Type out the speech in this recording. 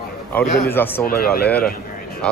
A organização da galera.